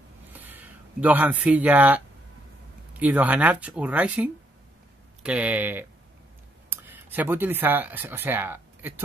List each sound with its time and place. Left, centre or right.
0.3 s speech: centre